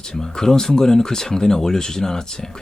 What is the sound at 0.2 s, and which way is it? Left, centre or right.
Speech, centre.